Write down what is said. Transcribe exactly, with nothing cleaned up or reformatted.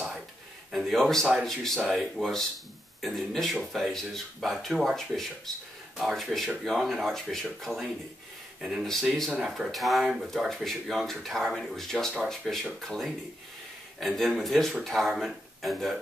And the oversight, as you say, was in the initial phases by two archbishops, Archbishop Young and Archbishop Kolini. And in the season, after a time with Archbishop Young's retirement, it was just Archbishop Kolini. And then with his retirement and the